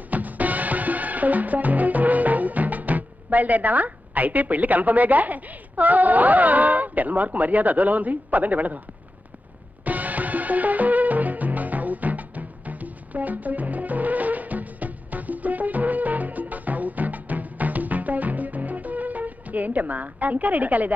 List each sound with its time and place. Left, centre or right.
0.1 s music: right
9.8 s music: right